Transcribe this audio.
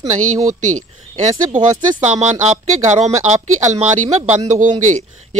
नहीं होती। ऐसे बहुत से सामान आपके घरों में आपकी अलमारी में बंद होंगे।